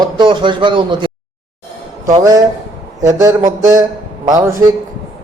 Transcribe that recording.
মধ্য ও শেষ ভাগে উন্নতি। তবে এদের মধ্যে মানসিক।